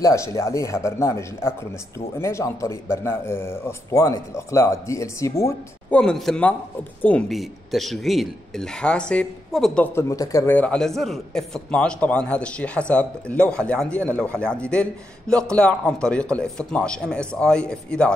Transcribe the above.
الفلاش اللي عليها برنامج ال Acronis True Image عن طريق برنامج اسطوانة الإقلاع DLC boot، ومن ثم بقوم بتشغيل الحاسب وبالضغط المتكرر على زر F12. طبعا هذا الشيء حسب اللوحة اللي عندي، أنا اللوحة اللي عندي Dell، الإقلاع عن طريق ال F12 MSI F11.